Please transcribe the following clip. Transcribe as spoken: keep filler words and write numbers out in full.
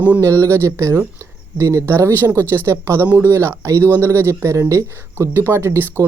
మూడు నెలలుగా చెప్పారు. దీని ధర విషయానికి వచ్చేస్తే పదమూడు వేల ఐదు వందలుగా చెప్పారండి. కొద్దిపాటి డిస్కౌంట్.